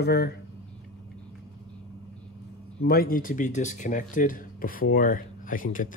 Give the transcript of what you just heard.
Might need to be disconnected before I can get